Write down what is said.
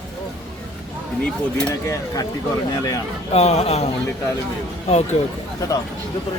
ഇനി ഈ പൊതിനൊക്കെ കട്ടി കുറഞ്ഞ ഇലയാണ്. ആ ആ മുകളിലിട്ടാലും വേവും. ഓക്കെ ഓക്കെ കേട്ടോ. ഇത്.